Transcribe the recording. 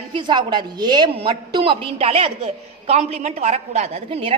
Confuse ஆகக்கூடாது. ஏ மட்டும் அப்படின்ட்டாலே அதுக்கு காம்ப்ளிமெண்ட் வரக்கூடாது, அதுக்கு.